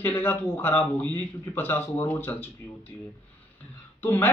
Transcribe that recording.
खेलेगा तो वो खराब होगी, क्योंकि 50 ओवर वो चल चुकी होती है। तो मैं।